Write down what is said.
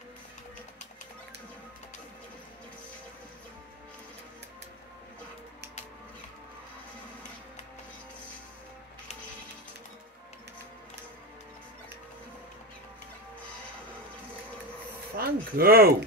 Thank you.